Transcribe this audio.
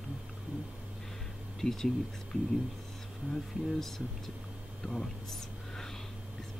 Teaching experience 5 years, subject arts.